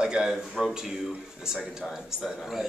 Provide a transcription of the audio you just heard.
Like I wrote to you the second time, Right.